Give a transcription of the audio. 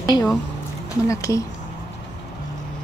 Ay, oh. Malaki.